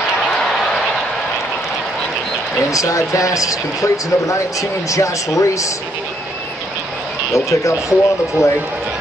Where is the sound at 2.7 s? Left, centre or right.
Left.